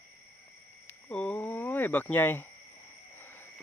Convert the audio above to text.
โอ้ย บักใหญ่